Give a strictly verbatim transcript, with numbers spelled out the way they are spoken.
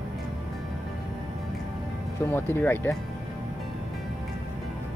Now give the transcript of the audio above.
So more to the right there.